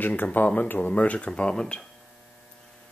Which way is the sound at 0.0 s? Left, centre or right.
Left.